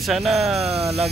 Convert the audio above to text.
Sana lagi.